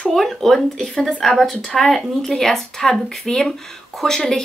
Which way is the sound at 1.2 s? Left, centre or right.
Centre.